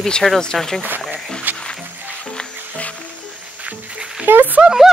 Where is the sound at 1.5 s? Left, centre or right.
Right.